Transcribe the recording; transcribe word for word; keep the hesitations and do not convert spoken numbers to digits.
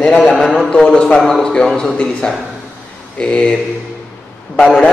A la mano todos los fármacos que vamos a utilizar. Eh, valorar.